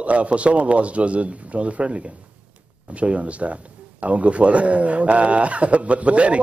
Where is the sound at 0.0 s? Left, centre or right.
Right.